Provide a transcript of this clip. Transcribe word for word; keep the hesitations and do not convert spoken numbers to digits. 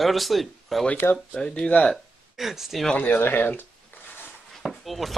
I go to sleep. When I wake up, I do that. Steve, on the other hand. We're